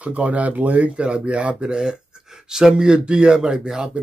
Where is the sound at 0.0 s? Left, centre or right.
Right; by 4.0 s centre.